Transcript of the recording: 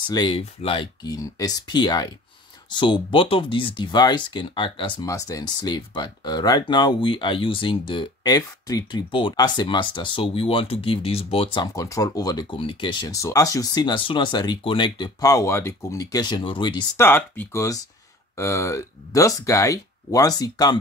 Slave like in SPI. So both of these devices can act as master and slave, but right now we are using the F33 board as a master. So we want to give this board some control over the communication. So as you've seen, as soon as I reconnect the power, the communication already start, because this guy, once he come